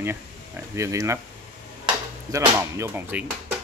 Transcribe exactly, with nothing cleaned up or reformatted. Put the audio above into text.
Nhé. Đấy, riêng cái nắp rất là mỏng, nhôm mỏng dính.